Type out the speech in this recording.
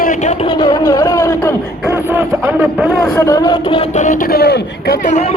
கேட்டுக்கொண்ட உங்கள் அனைவருக்கும் கிறிஸ்துமஸ் அன்று புது வருஷ நல்வாழ்த்துக்களை தெரிவித்துக் கொள்கிறோம். கர்த்தர்.